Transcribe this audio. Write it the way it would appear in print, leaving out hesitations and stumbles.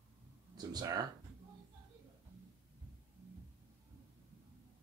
Samsara.